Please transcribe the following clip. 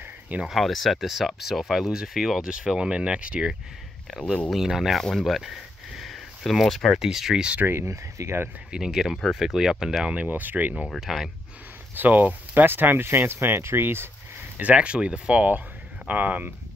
You know how to set this up. So if I lose a few, I'll just fill them in next year. Got a little lean on that one, but for the most part, these trees straighten. If you didn't get them perfectly up and down, they will straighten over time. So best time to transplant trees is actually the fall.